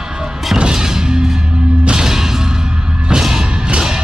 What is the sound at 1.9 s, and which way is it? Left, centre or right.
Music, centre.